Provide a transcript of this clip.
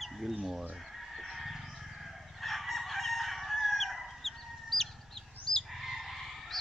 Gilmore.